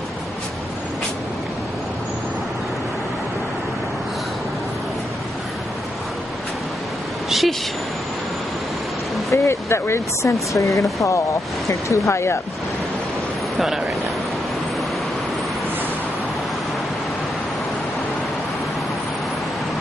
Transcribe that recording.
Sheesh. A bit that weird sense when you're gonna fall. You're too high up. Going out right now.